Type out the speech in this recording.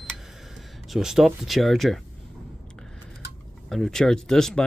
So I stopped the charger and we charged this